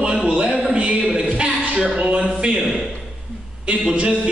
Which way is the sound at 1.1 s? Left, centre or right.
Right.